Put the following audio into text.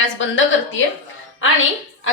Gas बंद करते आणि.